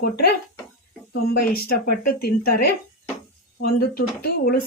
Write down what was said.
ಕೊಟ್ಟರೆ ತುಂಬ ಇಷ್ಟಪಟ್ಟು ತಿಂತಾರೆ. ಒಂದು ತುತ್ತು.